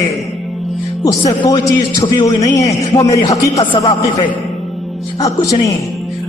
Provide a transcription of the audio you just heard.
उससे कोई चीज छुपी हुई नहीं है, वो मेरी हकीकत से वाकिफ है। हाँ, कुछ नहीं।